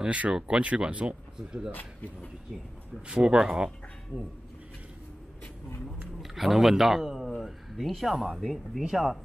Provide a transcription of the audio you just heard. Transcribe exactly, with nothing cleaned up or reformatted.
您是管取管送，是这个地方就近，服务倍儿好。嗯，还能问道。临夏嘛，临临夏。